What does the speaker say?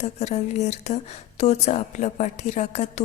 करावी व्यर्थ. तोच आपला पाठीराखा.